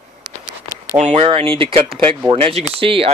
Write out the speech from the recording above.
on where I need to cut the pegboard. And as you can see,